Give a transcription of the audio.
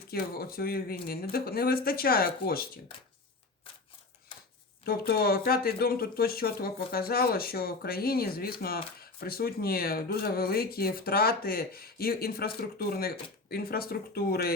Оцієї війни. Не вистачає коштів. Тобто п'ятий дом тут точно чітко показало, що в країні, звісно, присутні дуже великі втрати і інфраструктури.